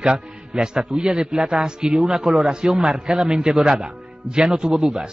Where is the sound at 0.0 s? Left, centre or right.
Right.